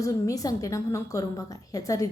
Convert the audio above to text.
अजून मी सांगते ना म्हणून करून बघा, ह्याचा.